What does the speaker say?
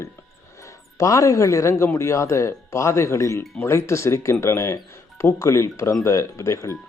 பாறைகள் இறங்க முடியாத பாதைகளில் முளைத்து சிரிக்கின்றன பூக்களில் பிறந்த விதைகள்.